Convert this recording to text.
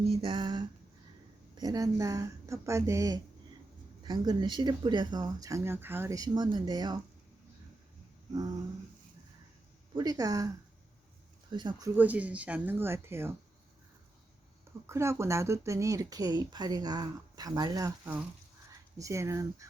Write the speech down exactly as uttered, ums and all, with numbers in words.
입니다. 베란다 텃밭에 당근을 씨를 뿌려서 작년 가을에 심었는데요. 어, 뿌리가 더 이상 굵어지지 않는 것 같아요. 더 크라고 놔뒀더니 이렇게 이파리가 다 말라서 이제는